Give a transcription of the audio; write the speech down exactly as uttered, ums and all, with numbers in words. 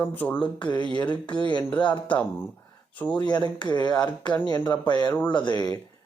சொல்லுக்கு எருக்கு என்று அர்த்தம். சூரியனுக்கு அர்க்கன் என்ற பெயர் உள்ளது.